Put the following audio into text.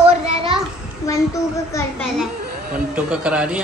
और रहा 1 2 का कर पहले। 1 2 का करा रही है।